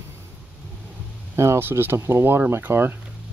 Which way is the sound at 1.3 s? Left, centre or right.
Right.